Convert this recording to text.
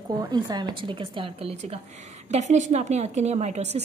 को एंजाइम अच्छे तरीके से तैयार कर लीजिएगा। डेफिनेशन आपने याद करनी है माइटोसिस।